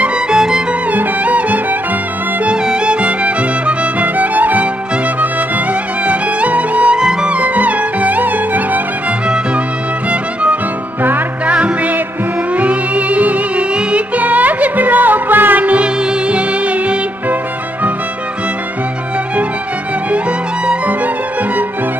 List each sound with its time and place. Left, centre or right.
0.0 s music: centre
0.9 s music: right
2.4 s music: centre
7.0 s music: centre; by 8.8 s right
10.0 s music: right
11.0 s music: right
11.4 s music: right
20.1 s music: right